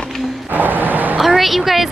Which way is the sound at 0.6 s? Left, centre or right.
Right.